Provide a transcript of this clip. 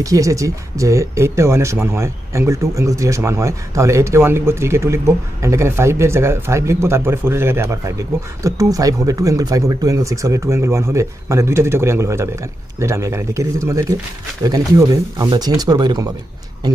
দেখিয়ে এসেছি যে 8টা 1-এর সমান হয়, অ্যাঙ্গেল 2 অ্যাঙ্গেল 3 এর সমান হয়, তাহলে 8কে 1 লিখবো, 3কে 2 লিখবো, অ্যান্ড এখানে 5-এর জায়গায় 5 লিখবো, তারপরে 4-এর জায়গাতে আবার 5 লিখবো। তো 2 5 হবে, 2 অ্যাঙ্গেল 5 হবে, 2 অ্যাঙ্গেল 6 হবে, 2 অ্যাঙ্গেল 1 হবে, মানে দুইটা দুইটা করে অ্যাঙ্গেল হয়ে যাবে এখানে, যেটা আমি এখানে দেখিয়ে দিয়েছি তোমাদেরকে। তো এখানে কী হবে, আমরা চেঞ্জ করবো এরকমভাবে।